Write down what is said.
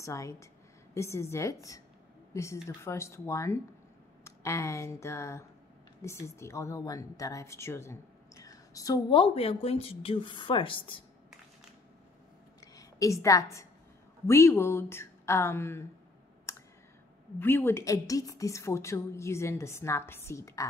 Side. This is it. This is the first one, and this is the other one that I've chosen. So what we are going to do first is that we would edit this photo using the Snapseed app.